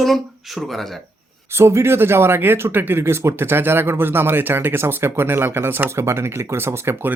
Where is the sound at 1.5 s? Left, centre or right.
Right.